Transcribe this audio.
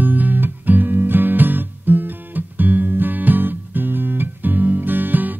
(no speech)